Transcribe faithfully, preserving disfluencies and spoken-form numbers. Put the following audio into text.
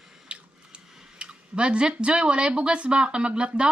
Budget Joy, walay bugas ba? Kay mag-lockdown.